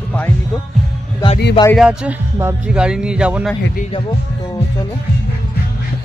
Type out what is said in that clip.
পাইনি গো, গাড়ি বাইরে আছে, ভাবছি গাড়ি নিয়ে যাবো না, হেঁটেই যাবো। তো চলো।